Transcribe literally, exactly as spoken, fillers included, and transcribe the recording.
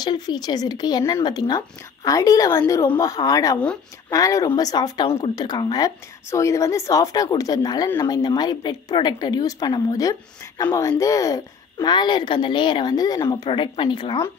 Special features இருக்குது. என்னென்னு பார்த்தீங்கன்னா, அடியில் வந்து ரொம்ப ஹார்டாகவும் மேலே ரொம்ப சாஃப்டாகவும் கொடுத்துருக்காங்க. ஸோ இது வந்து சாஃப்டாக கொடுத்ததுனால நம்ம இந்த மாதிரி bread protector use பண்ணும்போது நம்ம வந்து மேலே இருக்க அந்த லேயரை வந்து நம்ம ப்ரொடெக்ட் பண்ணிக்கலாம்.